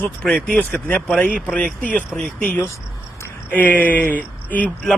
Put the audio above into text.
Otros proyectillos que tenía por ahí, proyectillos. Y la